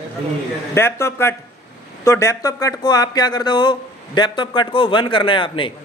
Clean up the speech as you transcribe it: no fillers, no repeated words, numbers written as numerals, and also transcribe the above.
Depth of cut. तो depth of cut को आप क्या करते हो, depth of cut को 1 करना है आपने।